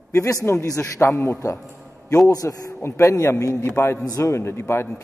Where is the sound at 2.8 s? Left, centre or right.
Left.